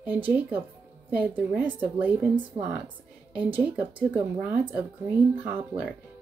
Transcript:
And Jacob fed the rest of Laban's flocks. And Jacob took him rods of green poplar.